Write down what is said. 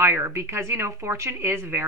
Because, you know, fortune is very